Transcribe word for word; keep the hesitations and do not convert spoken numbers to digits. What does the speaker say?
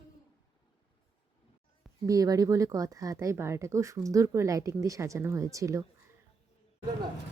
বিয়েবাড়ি বলে কথা, তাই বাড়িটাকেও সুন্দর করে লাইটিং দিয়ে সাজানো হয়েছিল।